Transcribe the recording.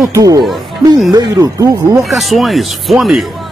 Tour, Mineiro Tour Locações, fone.